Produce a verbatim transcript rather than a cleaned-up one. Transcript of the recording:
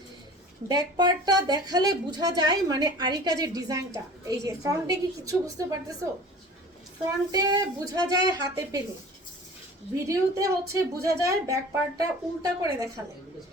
Back পার্টটা দেখালে বোঝা যায় মানে আরি কাজের ডিজাইনটা। এই যে ফ্রন্টে কি কিছু বুঝতে পারতেছো? ফ্রন্টে বোঝা যায় হাতে পেলে, ভিডিওতে হচ্ছে বোঝা যায় ব্যাক পার্টটা উল্টা করে দেখালে।